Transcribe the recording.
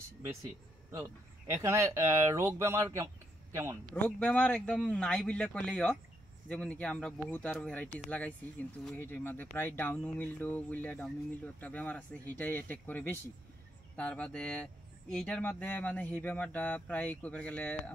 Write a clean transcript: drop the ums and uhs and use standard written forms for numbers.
বেশি। তো এখানে রোগ বেমার কেমন? রোগ বেমার একদম নাই বললে করলেই হয়। যেমন কি আমরা বহুত আর ভ্যারাইটিস লাগাইছি, কিন্তু সেইটার মধ্যে প্রায় ডাউনি মিলডু বললে ডাউনি মিলডু একটা বেমার আছে, সেইটাই এটেক করে বেশি। তার বাদে এইটার মধ্যে মানে সেই বেমারটা প্রায় কইবার গেলে।